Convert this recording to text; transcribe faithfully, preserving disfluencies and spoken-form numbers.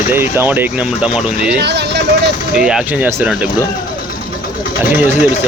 అయితే ఈ టమాటా ఏక్ నెంబర్ టమాటా ఉంది. ఇది యాక్షన్ చేస్తారంట ఇప్పుడు. యాక్షన్ చేస్తే తెలుస్తుంది.